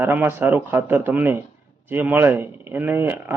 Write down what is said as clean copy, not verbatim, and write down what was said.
સારામાં સારું ખાતર તમને જે મળે એને.